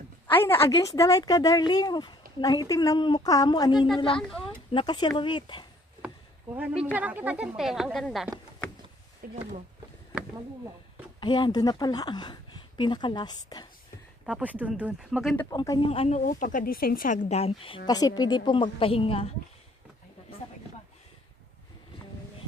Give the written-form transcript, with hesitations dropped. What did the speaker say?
Ay, na against the light ka, darling. Nangitim ng mukha mo, anino lang. Nakasilhouette. Picture lang kita dyan, te. Ang ganda. Tignan mo. Malinaw. Ayan, doon na pala ang pinaka-last. Tapos doon. Maganda po ang kanyang ano, oh, pagka-design sa hagdan. Kasi pwede pong magpahinga.